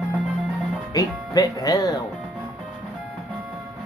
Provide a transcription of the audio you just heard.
8-Bit Hell.